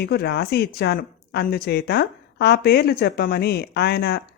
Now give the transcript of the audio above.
మీకు రాసి ఇచ్చాను. అందుచేత ఆ పేర్లు చెప్పమని ఆయన.